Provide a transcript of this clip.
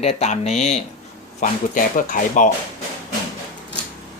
ได้ตามนี้ ฟันกุญแจเพื่อไขเบาะ